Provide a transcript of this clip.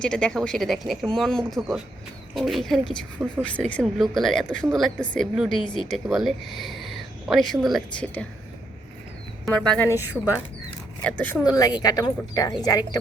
যেটা দেখাবো সেটা দেখেন, একটা মন মুগ্ধকর। ও এখানে কিছু ফুল ফুটছে দেখছেন, ব্লু কালার, এত সুন্দর লাগতেছে, ব্লু ডেইজি এটাকে বলে, অনেক সুন্দর লাগছে এটা। আমার বাগানের সুবা এত সুন্দর লাগে কাটামুকুটটা। এই যে আরেকটা।